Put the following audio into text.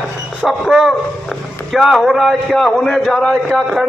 सबको क्या हो रहा है, क्या होने जा रहा है, क्या करना।